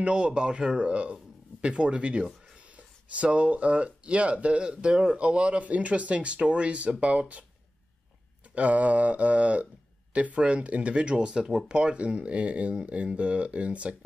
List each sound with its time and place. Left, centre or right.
0.0 s speech: right
8.5 s speech: right